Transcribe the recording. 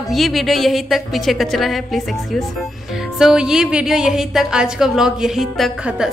ये वीडियो यही तक, पीछे कचरा है, प्लीज़ एक्सक्यूज़। सो ये वीडियो यही तक, आज का व्लॉग यही तक।